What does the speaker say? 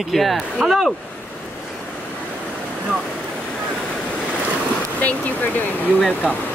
Thank you. Yeah. Hello. No. Thank you for doing that. You're welcome.